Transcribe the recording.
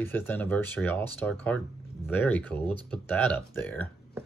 45th anniversary All-Star card. Very cool. Let's put that up there.